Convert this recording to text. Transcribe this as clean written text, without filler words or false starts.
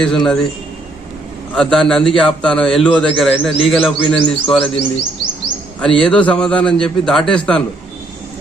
Case ఉన్నది, దాన్ని అందుకే ఆపుతాను, ఎల్ఓ దగ్గర అయినా లీగల్ ఒపీనియన్ తీసుకోవాలి దీన్ని అని ఏదో సమాధానం చెప్పి దాటేస్తాను.